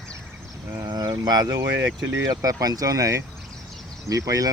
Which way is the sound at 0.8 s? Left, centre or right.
Right.